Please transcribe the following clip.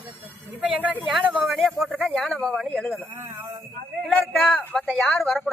இப்ப எங்களுக்கு ஞான பவானியே போட்டிருக்கா, ஞான பவானி எழுதணும். கிளர்க்கா மத்த யாரும் வரக்கூடாது.